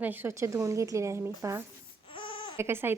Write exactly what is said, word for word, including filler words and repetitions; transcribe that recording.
स्वच्छ धुवून घेतलेली आहे मी. पहा, काय काय साहित्य.